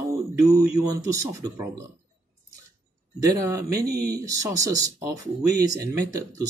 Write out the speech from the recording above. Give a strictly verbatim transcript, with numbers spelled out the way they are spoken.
Do you want to solve the problem? There are many sources of ways and methods to